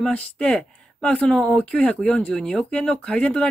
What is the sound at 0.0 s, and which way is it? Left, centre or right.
Speech, left.